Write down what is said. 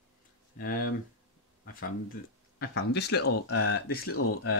I found this little